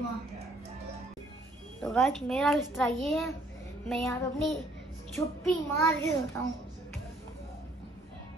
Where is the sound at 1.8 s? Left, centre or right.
Centre.